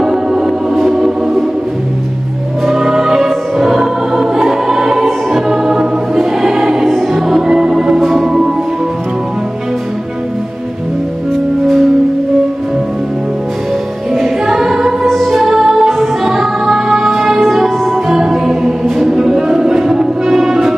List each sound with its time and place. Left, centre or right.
0.0 s music: centre
2.6 s music: centre
6.1 s choir: centre
6.9 s music: centre
7.4 s music: centre
14.1 s music: centre
18.0 s music: centre
18.3 s choir: centre